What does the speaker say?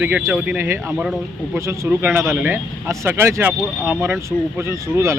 ब्रिगेडच्या वतीने हे आमरण उपोषण सुरू करण्यात आलेले आहे. आज सकाळीच हे आमरण उपोषण सुरू झालं.